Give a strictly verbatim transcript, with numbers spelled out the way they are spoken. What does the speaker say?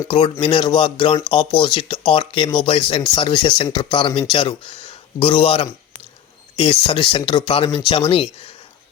Road, Minerva Ground opposite R K Mobiles and Services Centre ప్రారంభించారు. గురువారం ఈ service centre ప్రారంభించామని.